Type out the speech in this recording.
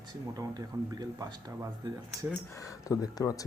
মোটামুটি এখন বিকেল 5টা বাজতে যাচ্ছে। তো দেখতে পাচ্ছি।